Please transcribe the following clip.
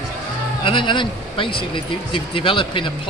And then basically developing a